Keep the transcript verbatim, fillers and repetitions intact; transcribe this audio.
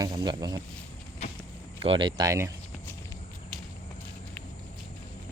สำรวจบ้างครับ ก็ได้ตายเนี่ย